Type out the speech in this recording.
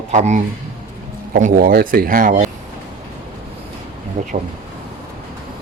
ทำ ตรงหัวไว้4-5ไว้ มันก็ชน